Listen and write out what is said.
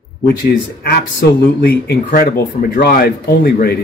which is absolutely incredible from a drive only rating.